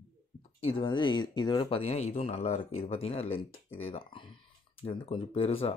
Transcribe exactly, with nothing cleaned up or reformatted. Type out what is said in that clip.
இது வந்து இதோட பார்த்தீங்கன்னா இதுவும் நல்லா இருக்குது. இது பார்த்தீங்கன்னா லென்த் இதே தான். இது வந்து கொஞ்சம் பெருசாக.